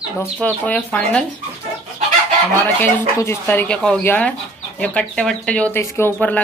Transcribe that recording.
दोस्तों तो ये फाइनल हमारा केज कुछ इस तरीके का हो गया है। ये कट्टे वट्टे जो होते हैं इसके ऊपर।